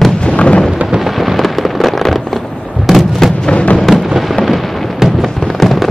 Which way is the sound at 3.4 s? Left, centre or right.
Left.